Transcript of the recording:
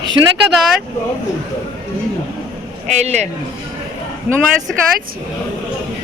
Şu ne kadar? 50. Numarası kaç?